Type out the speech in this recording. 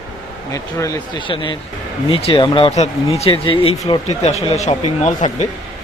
Metro rail স্টেশনের নিচে আমরা, অর্থাৎ নিচের যে এই ফ্লোরটিতে আসলে শপিং মল থাকবে।